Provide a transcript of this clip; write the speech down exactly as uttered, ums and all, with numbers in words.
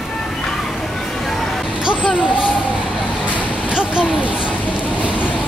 Coco Rouge，Coco Rouge。